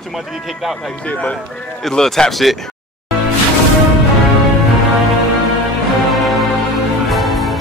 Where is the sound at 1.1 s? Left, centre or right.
Left.